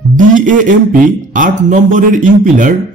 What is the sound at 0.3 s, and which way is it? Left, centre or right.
Speech, right.